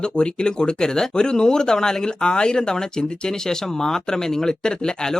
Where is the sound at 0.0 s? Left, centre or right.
Left.